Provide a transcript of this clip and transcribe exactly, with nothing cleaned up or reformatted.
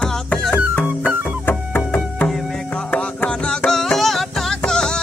मेघ घन।